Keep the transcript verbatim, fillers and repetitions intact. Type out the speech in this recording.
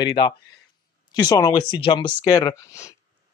Verità. Ci sono questi jump scare.